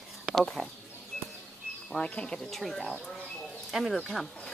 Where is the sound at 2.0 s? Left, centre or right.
Centre.